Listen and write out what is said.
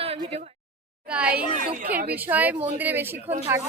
Guys, দুঃখের বিষয়, মন্দিরে বেশিক্ষণ থাকতে।